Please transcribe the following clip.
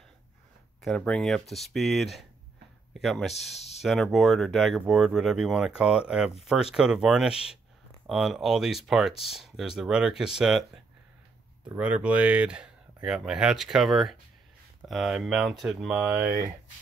Kind of bring you up to speed. I got my centerboard or daggerboard, whatever you want to call it. I have first coat of varnish on all these parts. There's the rudder cassette, the rudder blade. I got my hatch cover. I mounted my